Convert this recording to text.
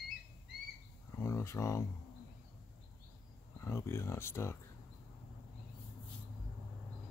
I wonder what's wrong. I hope he is not stuck.